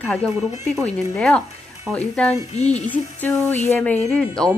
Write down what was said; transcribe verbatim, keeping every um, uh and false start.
가격으로 꼽히고 있는데요. 어, 일단 이 이십 주 이엠에이를 넘